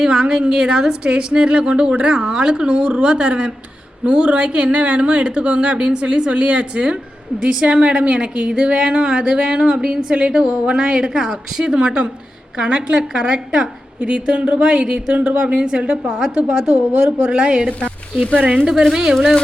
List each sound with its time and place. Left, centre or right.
0.0 s a woman's voice: centre
14.0 s a woman's voice: right
16.6 s speech: right
17.3 s a woman's voice: right
17.7 s speech: left
18.6 s a woman's voice: centre